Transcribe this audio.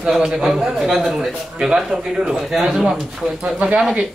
Ke kantor dulu. Ke kantor ki dulu. Semua. Pakai anu ki.